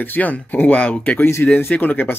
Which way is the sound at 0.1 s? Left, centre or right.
Left.